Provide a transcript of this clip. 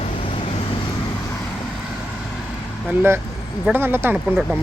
ഇവിടെ നല്ല തണുപ്പുണ്ട് കേട്ടോ.